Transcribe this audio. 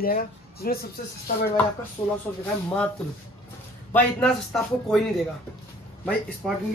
जाएगा, जिसमें सबसे सस्ता बेड भाई आपका 1600 रुपये का है मात्र। भाई इतना सस्ता आपको कोई नहीं देगा भाई। स्मार्ट।